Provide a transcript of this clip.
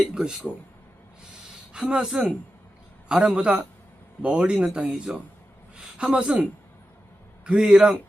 것이고, 하맛은 아람보다 멀리 있는 땅이죠. 하맛은 교회랑